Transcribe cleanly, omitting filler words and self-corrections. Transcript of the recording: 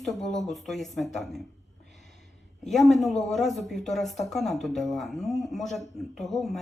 Було густої сметани. Я минулого разу 1,5 стакана додала, ну, може, того в мене.